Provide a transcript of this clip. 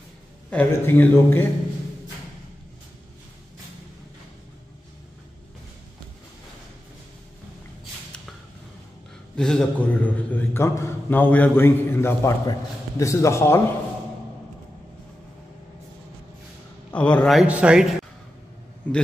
Everything is okay. This is a corridor. So we come. Now we are going in the apartment. This is the hall. Our right side. This